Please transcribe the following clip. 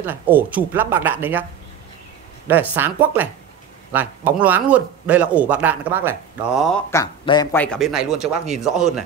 Này, ổ chụp lắp bạc đạn đây nhá. Đây, sáng quắc này. Này, bóng loáng luôn. Đây là ổ bạc đạn các bác này. Đó, cả đây em quay cả bên này luôn cho bác nhìn rõ hơn này.